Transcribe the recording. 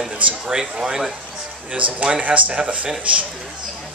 That's a great wine is wine has to have a finish.